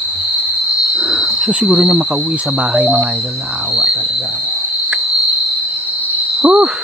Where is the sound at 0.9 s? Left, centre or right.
Centre.